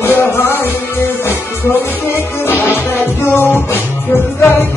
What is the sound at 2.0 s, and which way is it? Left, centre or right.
Music, left.